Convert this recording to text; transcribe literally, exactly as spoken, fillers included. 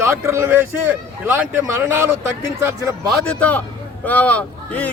డాక్టర్లను వేసి ఇలాంటి మరణాలు తగ్గించాల్సిన బాధ్యత ఆ, ఈ.